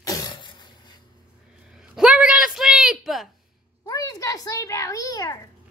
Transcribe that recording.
Where are we gonna sleep? We're just gonna sleep out here.